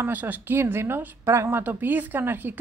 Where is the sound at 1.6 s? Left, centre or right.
Right.